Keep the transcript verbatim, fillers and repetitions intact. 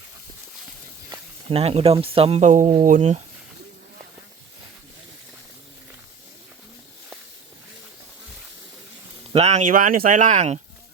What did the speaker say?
นางอุดมสมบูรณ์ ล่างอีวานนี่ใส่ล่าง